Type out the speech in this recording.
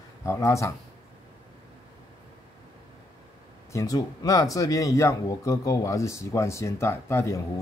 好，拉长，停住。那这边一样，我割钩我还是习惯先带点弧。